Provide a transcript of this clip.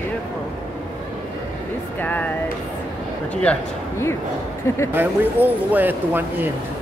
Beautiful. Blue skies. What you got? You. And we're all the way at the one end.